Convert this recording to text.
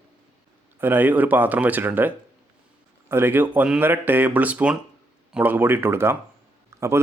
അതിനായി ഒരു പാത്രം വെച്ചിട്ടുണ്ട്. അതിലേക്ക് 1.5 ടേബിൾ സ്പൂൺ മുളക് പൊടി ഇട്ട് കൊടുക്കാം. അപ്പോൾ.